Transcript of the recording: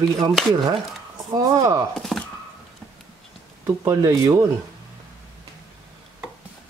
3 ampere ha? Ah! Ito pala yun.